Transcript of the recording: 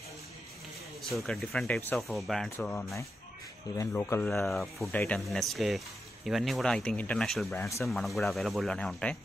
So ఇక్కడ different types of brands ఉన్నాయి. Even local food items, Nestle, ఇవన్నీ కూడా I think international brands మనకు కూడా అవైలబుల్లోనే ఉంటాయి.